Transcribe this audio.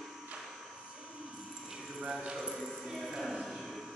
Is she the maddest dog in the house, is she?